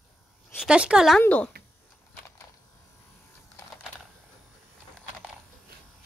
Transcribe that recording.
Está escalando.